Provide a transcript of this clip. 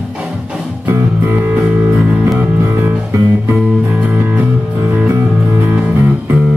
(no speech)